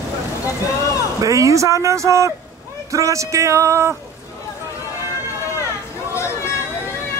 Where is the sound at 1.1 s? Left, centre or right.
Right.